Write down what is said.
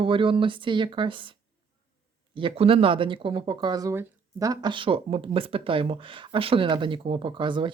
Договоренності якась, яку не треба нікому показувати. Да? А що? Ми спитаємо, а що не треба нікому показувати?